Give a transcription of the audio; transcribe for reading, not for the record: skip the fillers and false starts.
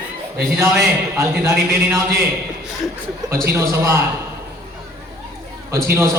બેસી જાવ હવે, કાલથી ધારી પહેરીને આવજે. પછીનો સવાલ, પછીનો.